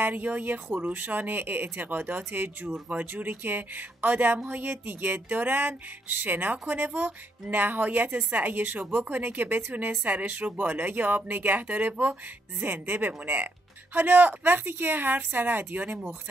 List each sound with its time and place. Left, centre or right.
0.0 s speech: right